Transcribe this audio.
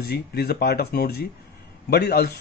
G. It is a part of Node G, but it